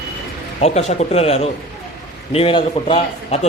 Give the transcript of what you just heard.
ಅವಕಾಶ ಕೊಟ್ಟಿರೋರು ಯಾರು? ನೀವೇನಾದರೂ ಕೊಟ್ರಾ ಅಥವಾ?